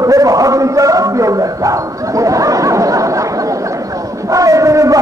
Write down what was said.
People hugging each other, I feel left out. I ain't been.